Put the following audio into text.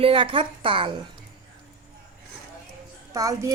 রাখা তাল, তাল দিয়ে।